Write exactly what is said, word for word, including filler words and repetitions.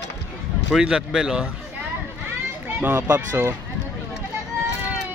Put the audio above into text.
Ring that bell, oh. Mga paps, oh.